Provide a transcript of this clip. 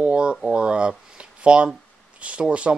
Or a farm store somewhere.